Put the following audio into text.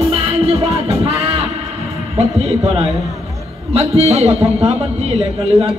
ມາຢູ່ບໍ່ເຈົ້າພາບ? ວັນທີເທົ່າໃດ? ວັນທີ ເຮົາກໍຕ້ອງຖາມວັນທີແລະກໍເດືອນ